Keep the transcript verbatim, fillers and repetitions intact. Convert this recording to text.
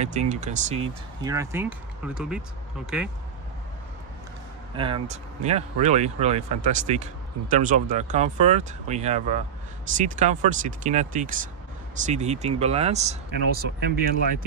You can see it here, I think, a little bit. Okay. And yeah, really, really fantastic. In terms of the comfort, we have a seat comfort, seat kinetics, seat heating balance, and also ambient lighting.